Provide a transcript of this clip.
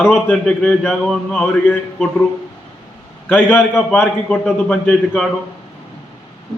68 ಎಕರೆ ಜಾಗವನ್ನು ಅವರಿಗೆ ಕೊಟ್ಟರು. ಕೈಗಾರಿಕಾ ಪಾರ್ಕಿಗೆ ಕೊಟ್ಟದ್ದು ಪಂಚಾಯತಿ ಕಾಡು.